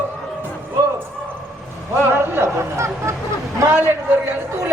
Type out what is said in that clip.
ಓ. ಮಲ್ಲ ಬಣ್ಣ ಮಾಲೆನ್ ಕೊರಿಯಲು ತೂಲೆ.